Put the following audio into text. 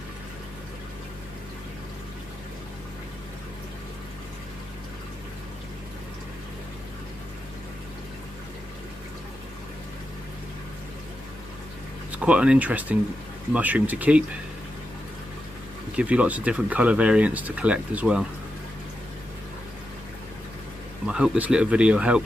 It's quite an interesting mushroom to keep. It gives you lots of different colour variants to collect as well. I hope this little video helped.